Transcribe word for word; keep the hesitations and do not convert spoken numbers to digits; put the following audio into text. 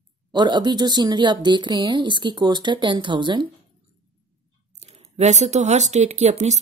और अभी जो सीनरी आप देख रहे हैं इसकी कॉस्ट है टेन थाउजेंड। वैसे तो हर स्टेट की अपनी।